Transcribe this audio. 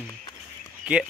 Ke.